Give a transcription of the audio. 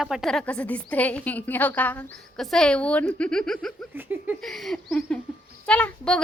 पठारा कसं दिसतंय हो का, कसं आहे ऊन. चला बघ.